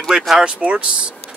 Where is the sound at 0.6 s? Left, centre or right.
Right.